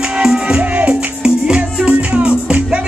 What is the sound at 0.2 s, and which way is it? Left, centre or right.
Music, centre.